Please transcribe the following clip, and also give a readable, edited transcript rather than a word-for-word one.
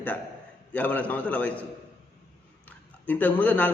54 సంవత్సరాల వయసు. ఇంతకుముందు 4.